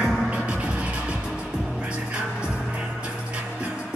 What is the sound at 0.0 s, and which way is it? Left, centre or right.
Music, centre.